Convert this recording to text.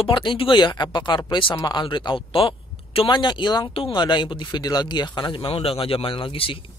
Support ini juga ya, Apple CarPlay sama Android Auto. Cuman yang hilang tuh nggak ada input DVD lagi ya, karena memang udah nggak zaman lagi sih.